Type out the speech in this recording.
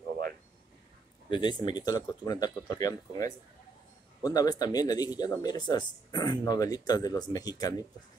Vale. Desde ahí se me quitó la costumbre de andar cotorreando con eso. Una vez también le dije, ya no mires esas novelitas de los mexicanitos.